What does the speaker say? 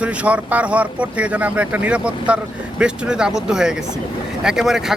শহর পার হওয়ার পর থেকে যেন আমরা একটা নিরাপত্তার বেষ্টনীতে আবদ্ধ হয়ে গেছি। একেবারে।